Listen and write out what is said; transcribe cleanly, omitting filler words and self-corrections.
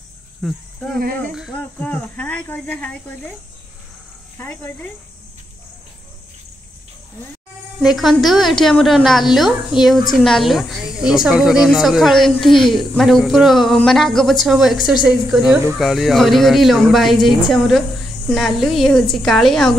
High କହିଦେ, high କହିଦେ, high କହିଦେ। ଦେଖନ୍ତୁ, ଏଠି ଆମର ନାଲୁ, ଇଏ ହେଉଛି ନାଲୁ। ଇଏ ସବୁଦିନ ସକାଳୁ ଏମିତି ମାନେ ଉପର ମାନେ ଆଗ ପଛ ହବ, ଏକ୍ସରସାଇଜ କରିବ। ଘରି ଘରି ଲମ୍ବା ହେଇଯାଇଛି ଆମର ନାଲୁ। ଇଏ ହେଉଛି କାଳି ଆଉ।